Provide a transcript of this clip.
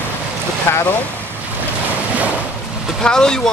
The paddle. The paddle you want.